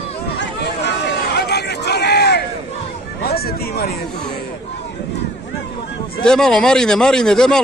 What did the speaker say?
Mak se ti, Marine, tu bre. De malo, Marine, Marine, de malo.